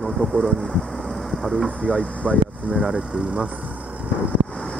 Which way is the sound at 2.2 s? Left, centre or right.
Centre.